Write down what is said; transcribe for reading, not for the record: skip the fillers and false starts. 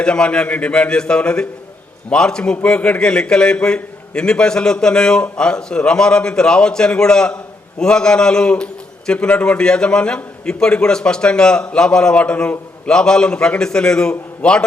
యాజమాన్యాన్ని డిమాండ్ చేస్తూ ఉన్నది. మార్చి 31కే లెక్కలైపోయి ఎన్ని పైసలు వస్తున్నాయో రమారమిత రావచ్చని కూడా ఊహాగానాలు చెప్పినటువంటి యాజమాన్యం ఇప్పటికి కూడా స్పష్టంగా లాభాలను ప్రకటిస్తలేదు. వాటా.